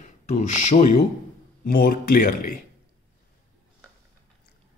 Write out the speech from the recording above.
to show you more clearly.